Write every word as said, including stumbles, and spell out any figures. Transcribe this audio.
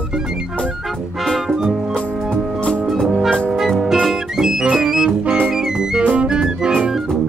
(no speech)